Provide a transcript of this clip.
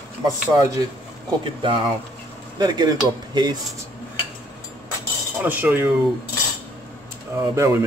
Massage it, cook it down, let it get into a paste. I want to show you, bear with me.